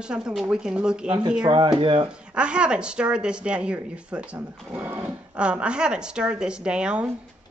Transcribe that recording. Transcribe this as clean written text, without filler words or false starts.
Something where we can look in here. I could try, yeah. I haven't stirred this down. Your foot's on the floor. I haven't stirred this down.